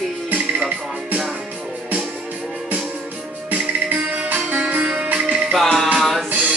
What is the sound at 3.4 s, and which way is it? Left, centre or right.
Music, right.